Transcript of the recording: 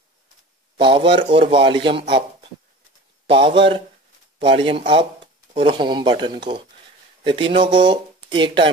Power और volume up, power, volume up और home button को, ये तीनों को एक टाइम।